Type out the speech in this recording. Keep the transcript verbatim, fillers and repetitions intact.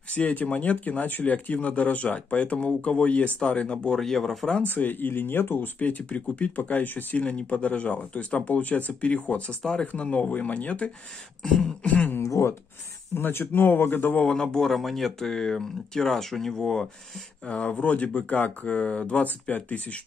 Все эти монетки начали активно дорожать. Поэтому у кого есть старый набор евро Франции или нету, успейте прикупить, пока еще сильно не подорожало. То есть там получается переход со старых на новые монеты. Вот. Значит, нового годового набора монеты, тираж у него э, вроде бы как двадцать пять тысяч.